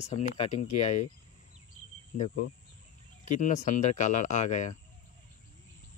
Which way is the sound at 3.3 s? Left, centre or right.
Left.